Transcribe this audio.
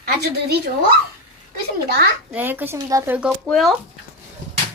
아주 느리죠? 끝입니다. 네, 끝입니다. 별거 없고요.